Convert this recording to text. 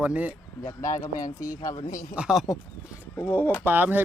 วันนี้ อยากได้ก็แมนซีครับวันนี้ เอาผมบอกว่าปลาไม่ให้